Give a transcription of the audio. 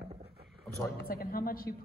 I'm sorry? It's like, and how much you